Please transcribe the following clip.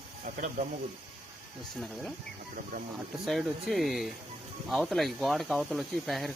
అక్కడ బ్రహ్మగుడి. చూస్తున్నారు కదా. అక్కడ బ్రహ్మ అటు సైడ్ వచ్చి అవతల ఈ గోడకు అవతల వచ్చి ప్రహరీ.